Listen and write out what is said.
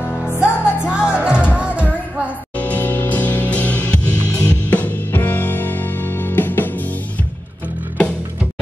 Some Metallica by the request.